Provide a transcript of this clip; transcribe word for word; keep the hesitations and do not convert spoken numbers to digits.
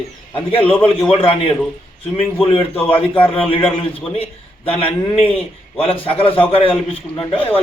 అందుకే లోపలికి ఎవరు రానియరు. స్విమ్మింగ్ పూల్ పెడతావు, అధికారులు లీడర్లు పిలుచుకొని దాన్ని అన్ని వాళ్ళకి సకల సౌకర్యాలు కల్పించుకుంటుంటే వాళ్ళు.